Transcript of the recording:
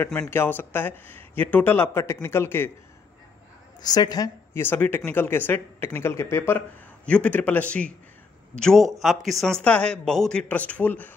Statement क्या हो सकता है। ये टोटल आपका टेक्निकल के सेट हैं, ये सभी टेक्निकल के सेट, टेक्निकल के पेपर। UPSSSC जो आपकी संस्था है बहुत ही ट्रस्टफुल।